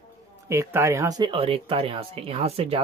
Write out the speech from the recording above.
एक तार यहाँ से और एक तार यहाँ से, यहाँ से।